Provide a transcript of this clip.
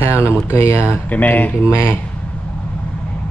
Theo là một cây me. Cây me.